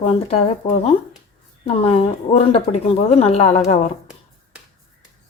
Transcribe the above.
வந்துட்டாவே போதும். நம்ம உருண்டை பிடிக்கும்போது நல்லா அழகாக வரும்.